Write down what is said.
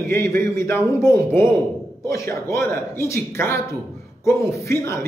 Ninguém veio me dar um bombom. Poxa, agora indicado como finalista.